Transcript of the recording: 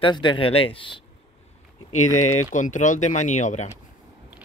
De relés y de control de maniobra.